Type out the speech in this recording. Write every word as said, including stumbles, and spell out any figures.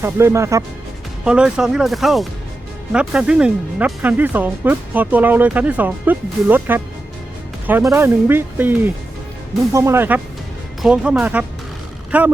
ขับเลยมาครับ พอเลยซองที่เราจะเข้า นับคันที่ หนึ่ง นับคันที่สองปุ๊บพอตัวเราเลยคันที่สองปุ๊บหยุดรถครับ ถอยมาได้ หนึ่ง วิตี หมุนพวงมาลัยครับ โค้งเข้ามาครับ ถ้า